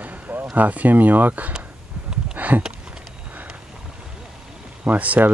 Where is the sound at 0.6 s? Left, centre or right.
Right.